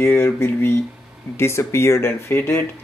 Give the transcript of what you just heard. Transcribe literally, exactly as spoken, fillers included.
Here will be disappeared and faded.